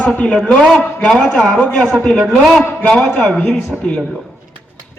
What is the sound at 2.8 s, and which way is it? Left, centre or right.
Speech, centre.